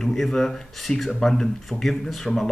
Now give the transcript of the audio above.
Whoever seeks abundant forgiveness from Allah.